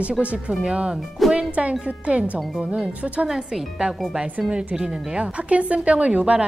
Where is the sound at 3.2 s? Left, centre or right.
Centre.